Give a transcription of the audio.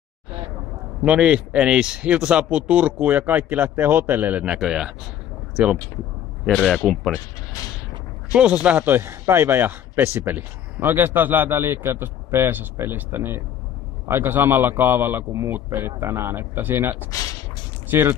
No niin, Enis, ilta saapuu Turkuun ja kaikki lähtee hotelleille näköjään. Siellä on Jere ja kumppanit. Klousas vähän toi päivä ja pessipeli. No oikeastaan jos lähdetään liikkeelle tuosta PSS-pelistä, niin aika samalla kaavalla kuin muut pelit tänään. Että siinä siirryttiin.